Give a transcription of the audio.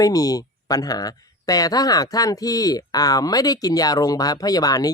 ไม่มีปัญหา แต่ถ้าหากท่านที่ไม่ได้กินยาโรงพยาบาลนี้